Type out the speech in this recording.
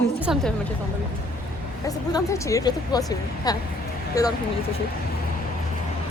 Sən tərəfimə keçəm. Nəsə buradan çəkir, getib bura çevirir. Hə. Gedim kimi çəkir.